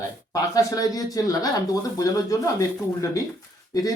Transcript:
পাকা সেলাই দিয়ে চেন লাগায়। আমি তোমাদের বোঝানোর জন্য আমি একটু উল্টে নিই। এটা।